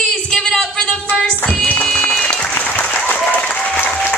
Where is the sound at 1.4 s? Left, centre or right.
Left.